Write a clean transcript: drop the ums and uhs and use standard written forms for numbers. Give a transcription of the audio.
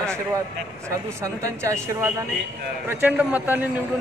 आशीर्वाद, साधू संतांच्या आशीर्वादाने प्रचंड मताने निवडून.